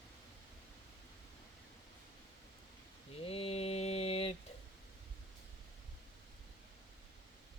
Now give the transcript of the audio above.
8.